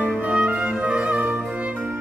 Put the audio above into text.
(no speech)